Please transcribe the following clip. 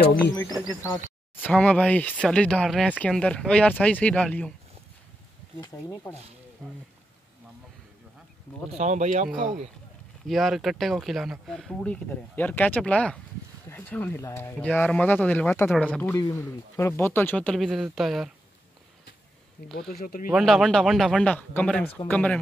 होगी। मीटर के साथ। सामा भाई सैलेज डाल रहे हैं इसके अंदर। और यार सही सही डाली हूँ। ये सही नहीं पड़ा। सामा भाई आप खाओगे? यार कट्टे को खिलाना। यार तूड़ी किधर है? यार केचप लाया? केचप नहीं लाया यार, मज़ा तो दिलवाता थोड़ा सा। तूड़ी भी मिल गई। थोड़ा बोतल शोतल भी दे देता यार। बोतल शोतल भी। वंडा वंडा वंडा वंडा कमरे में, कमरे में।